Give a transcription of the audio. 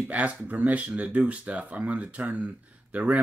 Asking permission to do stuff. I'm going to turn the rim.